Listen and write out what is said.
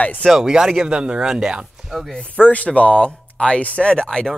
Right, so we got to give them the rundown. Okay. First of all, I said I don't